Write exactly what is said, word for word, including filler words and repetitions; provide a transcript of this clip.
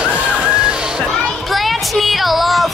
Plants need a lot of